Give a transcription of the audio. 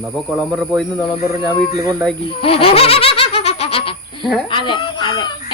അപ്പൊ കൊളം പറഞ്ഞ പോയി നിന്നോളാൻ പറഞ്ഞു, ഞാൻ വീട്ടിൽ കൊണ്ടാക്കി. അതെ അതെ.